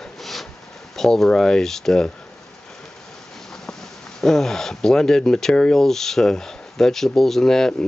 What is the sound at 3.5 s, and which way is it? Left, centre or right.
Speech, centre.